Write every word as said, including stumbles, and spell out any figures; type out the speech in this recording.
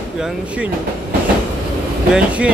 元讯元讯。